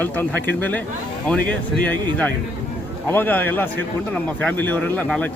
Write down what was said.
ತಂದು ಹಾಕಿದ ಮೇಲೆ ಅವನಿಗೆ ಸರಿಯಾಗಿ ಇದಾಗಿದೆ. ಆವಾಗ ಎಲ್ಲ ಸೇರಿಕೊಂಡು ನಮ್ಮ ಫ್ಯಾಮಿಲಿಯವರೆಲ್ಲ ನಾಲ್ಕು.